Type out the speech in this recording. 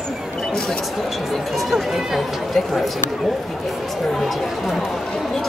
With the explosion of interest in cake making and decorating, more people are experimenting at home.